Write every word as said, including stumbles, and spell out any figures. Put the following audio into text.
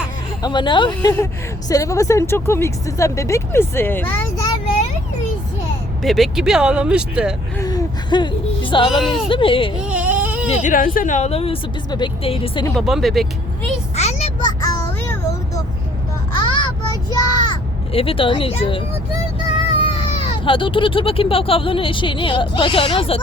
Ama ne yapayım? Söyle baba, sen çok komiksin. Sen bebek misin? Ben sen bebek misin? Bebek gibi ağlamıştı. Biz ağlamıyoruz değil mi? Bediren sen ağlamıyorsun. Biz bebek değiliz. Senin baban bebek. Anne bu ağlıyor o doktorda. Aa bacağım. Evet anneciğim. Oturdu. Hadi otur otur bakayım, bak ablanın şeyini bacağını azat.